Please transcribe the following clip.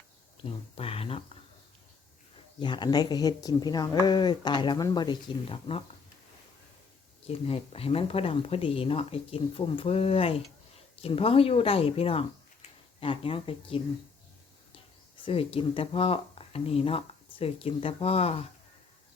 หนึ่งปลาเนาะ อยากอันใดก็เฮ็ดกินพี่น้องเอ้ยตายแล้วมันบ่ได้กินดอกเนาะ กินให้มันพอดำพอดีเนาะให้กินฟุ่มเฟือย กินพอเฮาอยู่ได้พี่น้อง อยากหยังก็กิน ซื้อกินแต่พออันนี้เนาะซื้อกินแต่พอ